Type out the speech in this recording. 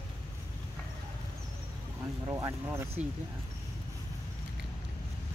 អញរកស៊ីទេ។